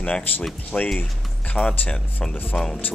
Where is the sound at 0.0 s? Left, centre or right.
Left.